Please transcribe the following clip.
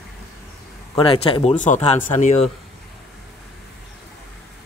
Con này chạy 4 sò than Sanier.